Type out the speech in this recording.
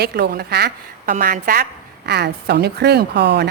ล็กลงนะคะ ประมาณสัก2 นิ้วครึ่งพอ